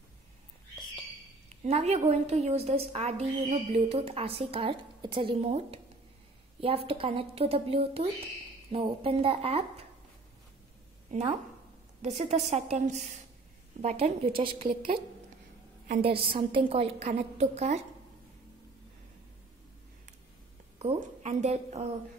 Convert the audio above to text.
Now you're going to use this Arduino Bluetooth RC car. It's a remote. You have to connect to the Bluetooth. Now open the app. Now this is the settings button. You just click it and there's something called connect to car. Go, and there.